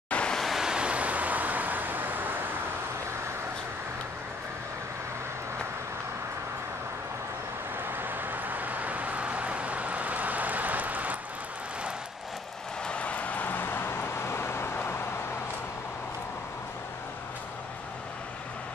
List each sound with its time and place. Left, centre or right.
0.1 s waves: centre
0.4 s waves: centre; by 2.3 s right
8.0 s vehicle: right
12.8 s vehicle: left